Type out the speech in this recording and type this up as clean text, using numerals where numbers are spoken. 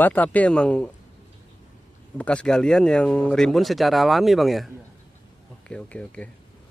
Tapi emang bekas galian yang rimbun secara alami, Bang ya? Iya. Oke.